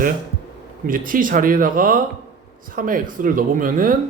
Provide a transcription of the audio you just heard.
그럼 이제 t 자리에다가 3의 x를 넣어보면은.